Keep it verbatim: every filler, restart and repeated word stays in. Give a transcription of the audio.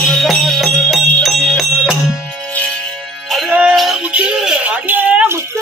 அடே முத்து. அடே முத்து.